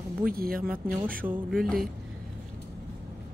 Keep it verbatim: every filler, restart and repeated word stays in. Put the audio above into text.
Bouillir, maintenir au chaud, le lait.